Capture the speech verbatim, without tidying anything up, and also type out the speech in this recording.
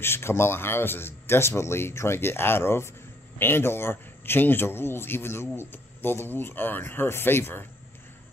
Kamala Harris is desperately trying to get out of, and or change the rules, even though, though the rules are in her favor.